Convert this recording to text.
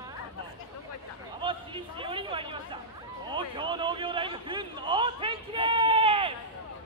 網走市より参りました東京農業大学能天気です。